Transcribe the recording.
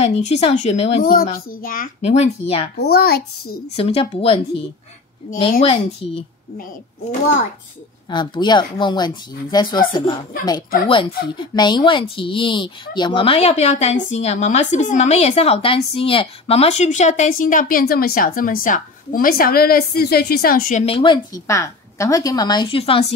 你去上学没问题吗？没问题呀。没问题呀。不问题。什么叫不问题？没问题。没不问题。嗯，不要问问题，你在说什么？没不问题，没问题。也妈妈要不要担心啊？妈妈是不是？妈妈也是好担心耶。妈妈需不需要担心到变这么小这么小？我们小瑞瑞4岁去上学没问题吧？赶快给妈妈一句放心。